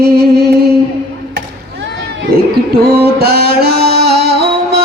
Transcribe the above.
একটু দাঁড়াও।